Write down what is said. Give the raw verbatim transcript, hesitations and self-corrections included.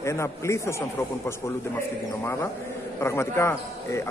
Ένα πλήθος ανθρώπων που ασχολούνται με αυτή την ομάδα. Πραγματικά ε,